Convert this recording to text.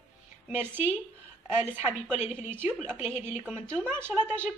ميرسي لصحابي الكل اللي في اليوتيوب، الأكلة هذه لكم انتوما، ان شاء الله تعجبكم.